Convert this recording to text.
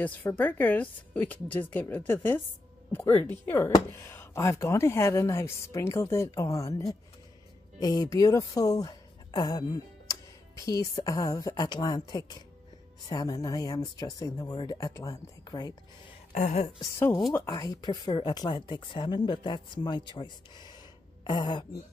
Just for burgers, we can just get rid of this word here. I've gone ahead and I've sprinkled it on a beautiful piece of Atlantic salmon. I am stressing the word Atlantic, right? So I prefer Atlantic salmon, but that's my choice.